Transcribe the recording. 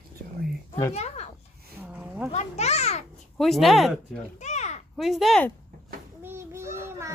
Joey. What that? Who is that? Yeah. Who is that? Baby.